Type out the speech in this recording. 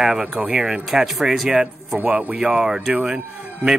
Have a coherent catchphrase yet for what we are doing. Maybe.